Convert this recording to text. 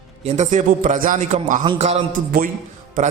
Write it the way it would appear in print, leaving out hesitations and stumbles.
ఎంతసేపు ప్రజానికం అహంకారంతో పోయి.